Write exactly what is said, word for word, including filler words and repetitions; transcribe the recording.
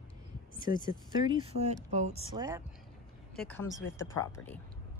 So it's a thirty foot boat slip that comes with the property.